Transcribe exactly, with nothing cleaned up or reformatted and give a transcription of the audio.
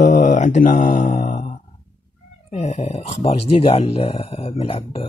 عندنا اخبار جديدة على ملعب.